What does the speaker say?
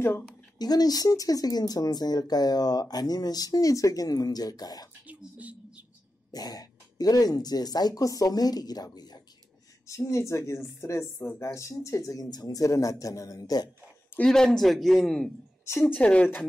이거는 신체적인 증상일까요? 아니면 심리적인 문제일까요? 네, 이거를 이제 사이코소매틱이라고 이야기해요. 심리적인 스트레스가 신체적인 증세로 나타나는데 일반적인 신체를